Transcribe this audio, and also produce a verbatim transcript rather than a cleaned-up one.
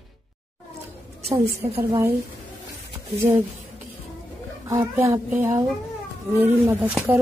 चंद्रशेखर भाई, जय भीम की। आप यहाँ पे आओ, मेरी मदद करो।